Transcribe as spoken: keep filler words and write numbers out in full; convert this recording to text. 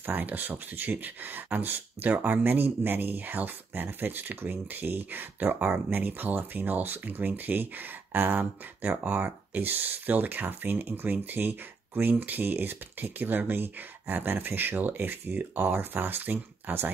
Find a substitute. And there are many, many health benefits to green tea. There are many polyphenols in green tea. Um, there are is still the caffeine in green tea. Green tea is particularly uh, beneficial if you are fasting, as I